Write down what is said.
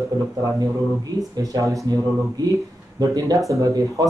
Kedokteran Neurologi, spesialis neurologi, bertindak sebagai host.